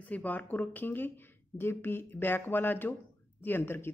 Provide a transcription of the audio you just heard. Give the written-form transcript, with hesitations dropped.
इसे बाहर को रखेंगे, ये बैक वाला जो ये अंदर की।